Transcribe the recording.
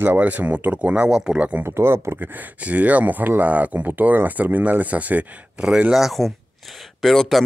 Lavar ese motor con agua por la computadora, porque si se llega a mojar la computadora en las terminales hace relajo. Pero también